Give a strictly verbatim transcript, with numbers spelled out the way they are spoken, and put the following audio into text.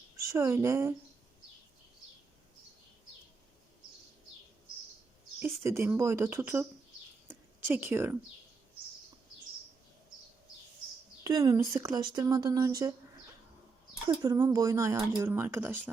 Şöyle istediğim boyda tutup çekiyorum. Düğümümü sıklaştırmadan önce pırpırımın boyunu ayarlıyorum arkadaşlar.